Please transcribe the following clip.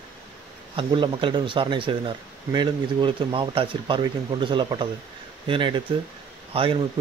அங்குள்ள மக்களிடம் விசாரணை செய்தனர். மேலும் இதுகுறித்து மாவட்ட ஆட்சியர் பார்வைக்கும் கொண்டு செல்லப்பட்டது. இதனையடுத்து ஆக்கிரமிப்பு.